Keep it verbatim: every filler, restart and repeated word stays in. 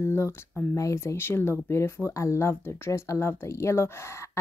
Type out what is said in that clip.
Looked amazing. She looked beautiful. I love the dress. I love the yellow.